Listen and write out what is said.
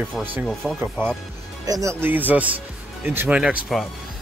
For a single Funko Pop, and that leads us into my next pop.